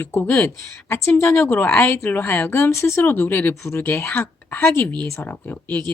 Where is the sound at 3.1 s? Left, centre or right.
Left.